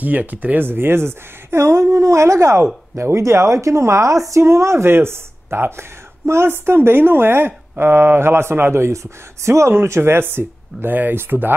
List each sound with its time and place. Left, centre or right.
0.0 s speech: right